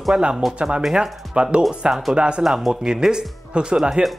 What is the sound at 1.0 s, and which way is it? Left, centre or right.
Speech, right.